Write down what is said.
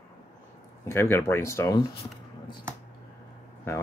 Okay, we got a Brainstone. Now